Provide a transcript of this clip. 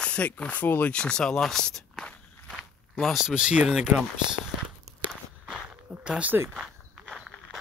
Thick with foliage since I last was here in the Gramps. Fantastic.